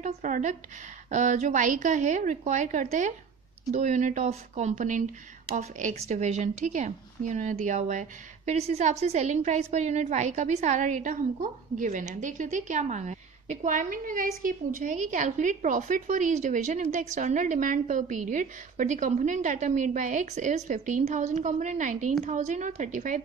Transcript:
Of product जो Y का है रिक्वायर करते हैं 2 unit of component of X division, ठीक है, ये उन्होंने दिया हुआ है। फिर इस हिसाब से selling price per unit Y का भी सारा डेटा हमको गिवन है। देख लेते हैं क्या मांगा है। रिक्वायरमेंट में गाइस ये पूछा है कि calculate profit for each division if the external demand per period for the component that are made by X is 15,000 component, 19,000 और 35।